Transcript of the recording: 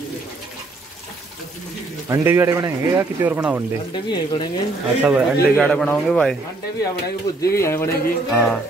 अंडे भी आड़े बनेंगे या किसी और बनाओ अंडे? अंडे भी यहीं बनेंगे। अच्छा भाई, अंडे भी आड़े बनाओगे भाई? अंडे भी यहाँ बनेंगे, भुज्जी भी यहीं बनेगी। हाँ।